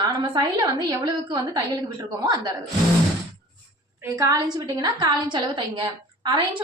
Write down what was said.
நம்ம சைடில் வந்து எவ்வளவுக்கு வந்து தையலுக்கு விட்டுருக்கோமோ அந்த அளவு. 1/4 இன்ச் விட்டீங்கன்னா 1/4 இன்ச் அளவு தைங்க. அரை இன்ச்.